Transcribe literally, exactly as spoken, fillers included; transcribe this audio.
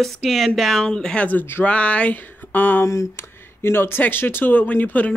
Skin down, has a dry, um, you know, texture to it when you put it